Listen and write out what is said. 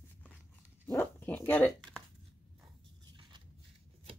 Nope, can't get it.